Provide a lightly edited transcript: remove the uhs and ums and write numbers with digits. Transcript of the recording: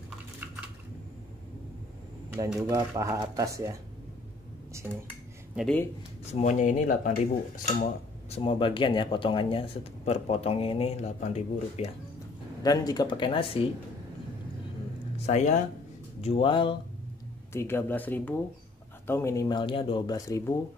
Dan juga paha atas ya di sini. Jadi semuanya ini 8.000, semua bagian ya potongannya, per potongnya ini 8.000 rupiah. Dan jika pakai nasi, saya jual 13.000 atau minimalnya 12.000.